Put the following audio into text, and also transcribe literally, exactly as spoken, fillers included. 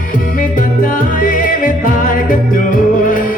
ไม่ตัดใจ ไม่ตายก็จวน